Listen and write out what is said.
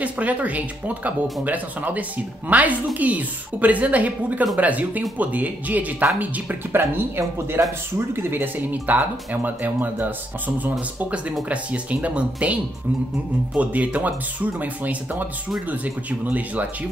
Esse projeto é urgente, ponto, acabou, o Congresso Nacional decida. Mais do que isso, o presidente da República no Brasil tem o poder de editar, medir, porque para mim é um poder absurdo que deveria ser limitado, nós somos uma das poucas democracias que ainda mantém um poder tão absurdo, uma influência tão absurda do executivo no legislativo.